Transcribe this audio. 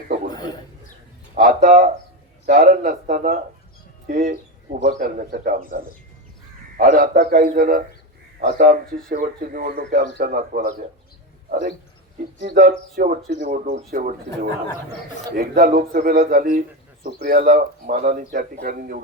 कबूल केली. आता कारण नसताना हे उभं करण्याचं काम झालं. आणि आता काही जण, आता आमची शेवटची निवडणूक आहे, आमच्या नातवाला द्या. अरे, कितीदा शेवटची निवडणूक, शेवटची निवडणूक? एकदा लोकसभेला झाली, सुप्रियाला मानाने त्या ठिकाणी निवडून.